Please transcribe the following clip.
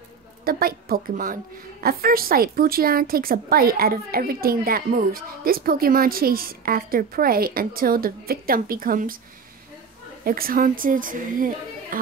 The bite Pokemon. At first sight, Poochyena takes a bite out of everything that moves. This Pokemon chases after prey until the victim becomes exhausted.